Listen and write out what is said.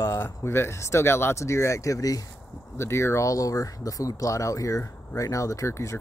We've still got lots of deer activity. The deer are all over the food plot out here. Right now the turkeys are